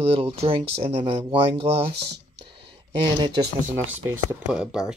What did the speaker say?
Little drinks and then a wine glass. And it just has enough space to put a bar.